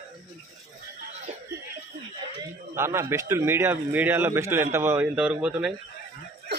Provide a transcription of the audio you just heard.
అన్న బెస్ట్ మీడియాలో బెస్ట్ ఎంతవరకు పోతున్నాయి?